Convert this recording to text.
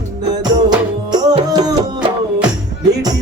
ఉన్నదో. నీటి.